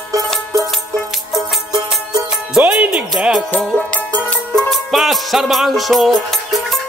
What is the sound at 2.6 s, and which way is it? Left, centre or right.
Music, right.